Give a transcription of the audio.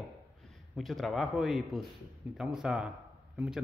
Mucho trabajo y pues necesitamos hay mucha.